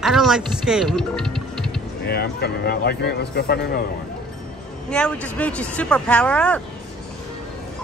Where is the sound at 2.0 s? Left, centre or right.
Left.